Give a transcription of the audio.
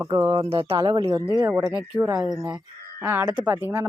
நமக்கு அந்த தலைவலி வந்து உடனே க்யூர் ஆகுங்க. அடுத்து பார்த்திங்கன்னா.